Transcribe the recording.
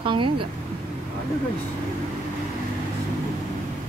Belakangnya enggak? Ada guys.